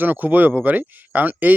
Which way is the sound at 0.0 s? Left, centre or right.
Right.